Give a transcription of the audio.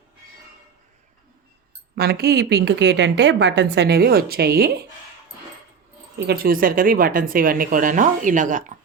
మనకి ఈ పింక్కి ఏంటంటే బటన్స్ అనేవి వచ్చాయి. ఇక్కడ చూసారు కదా, ఈ బటన్స్ ఇవన్నీ కూడాను ఇలాగా.